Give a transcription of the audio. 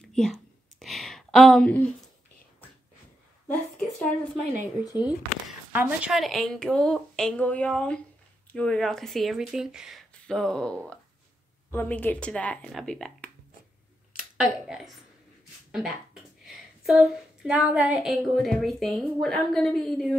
Yeah. Let's get started with my night routine. I'm gonna try to angle y'all where y'all can see everything. So let me get to that and I'll be back. Okay, guys, I'm back. So now that I angled everything, what I'm gonna be doing.